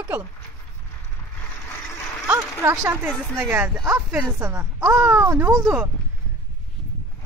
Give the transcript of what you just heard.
Bakalım. Ah, Rahşan teyzesine geldi. Aferin sana. Aa, ne oldu?